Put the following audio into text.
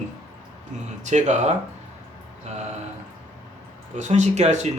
제가 손쉽게 할 수 있는.